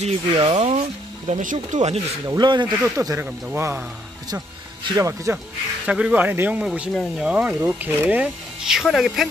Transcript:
이고요. 그 다음에 쇼크도 완전 좋습니다. 올라간 상태도 또 내려갑니다. 와, 그쵸? 기가 막히죠? 자, 그리고 안에 내용물 보시면요, 이렇게 시원하게.